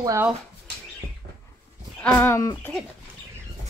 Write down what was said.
Well, good.